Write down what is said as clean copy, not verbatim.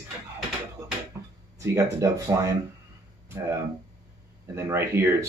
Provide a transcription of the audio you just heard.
So you got the dove flying, and then right here it's